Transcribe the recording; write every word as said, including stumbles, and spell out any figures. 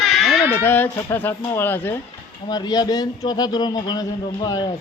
ના ના, બધા છઠ્ઠા સાતમા વાળા છે. અમારા રિયાબેન ચોથા ધોરણમાં ભણે છે અને રમવા આવ્યા છે.